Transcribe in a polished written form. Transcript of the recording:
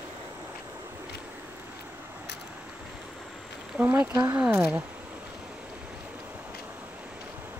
Oh my God.